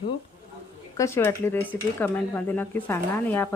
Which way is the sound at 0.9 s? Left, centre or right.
Centre.